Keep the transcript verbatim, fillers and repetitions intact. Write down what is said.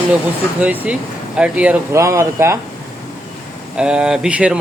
উপস্থিত হয়েছি। আরটিআর ঘোড়া মার্কা বিশের।